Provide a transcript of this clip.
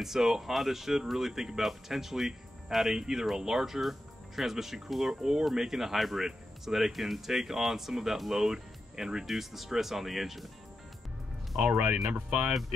And so Honda should really think about potentially adding either a larger transmission cooler or making a hybrid so that it can take on some of that load and reduce the stress on the engine. Alrighty, number 5